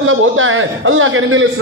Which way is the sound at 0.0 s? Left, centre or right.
Right.